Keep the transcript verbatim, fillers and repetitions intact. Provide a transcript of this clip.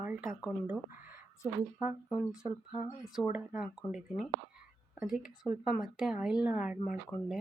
Salt ಹಾಕ್ಕೊಂಡು ಸ್ವಲ್ಪ ಒಂದು ಸ್ವಲ್ಪ ಸೋಡಾನ ಹಾಕ್ಕೊಂಡಿದ್ದೀನಿ. ಅದಕ್ಕೆ ಸ್ವಲ್ಪ ಮತ್ತೆ ಆಯಿಲ್ನ ಆ್ಯಡ್ ಮಾಡಿಕೊಂಡೆ.